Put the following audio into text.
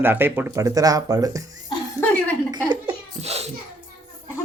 அந்த அட்டையை போட்டு படுத்துறா படு.